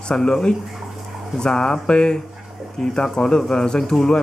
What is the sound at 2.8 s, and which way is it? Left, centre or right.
Speech, centre.